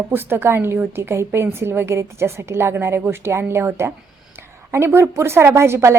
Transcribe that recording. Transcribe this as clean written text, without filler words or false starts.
पुस्तकं आणली होती, काही पेन्सिल वगैरे तिच्यासाठी लागणाऱ्या गोष्टी आणल्या होत्या आणि भरपूर सारा भाजीपाला.